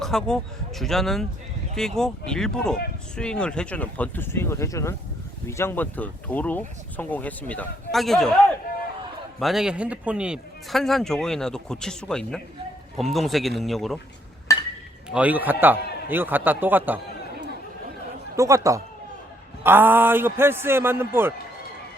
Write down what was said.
하고 주자는 뛰고 일부러 스윙을 해주는, 번트 스윙을 해주는 위장 번트 도루 성공했습니다. 딱이죠. 만약에 핸드폰이 산산조각이 나도 고칠 수가 있나? 범동색의 능력으로. 아, 이거 갔다. 이거 갔다. 또 갔다. 또 갔다. 아, 이거 펜스에 맞는 볼.